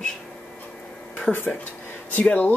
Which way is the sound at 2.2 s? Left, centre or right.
Left.